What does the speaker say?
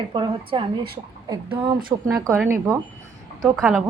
এরপরে হচ্ছে আমি একদম শুকনা করে নিব। তো খালাবো।